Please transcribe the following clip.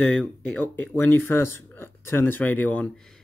When you first turn this radio on,